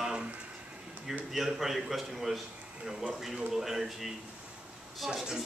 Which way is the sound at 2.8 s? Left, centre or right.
Centre.